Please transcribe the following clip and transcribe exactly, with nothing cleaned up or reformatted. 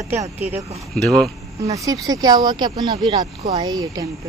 होती है देखो। देखो। नसीब से क्या हुआ कि अपन अभी रात को आए ये टाइम पे।